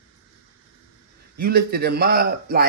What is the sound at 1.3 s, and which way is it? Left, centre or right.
Speech, right.